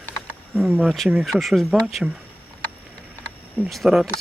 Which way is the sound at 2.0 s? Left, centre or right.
Centre.